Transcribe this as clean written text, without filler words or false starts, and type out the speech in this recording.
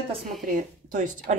Это смотри, то есть.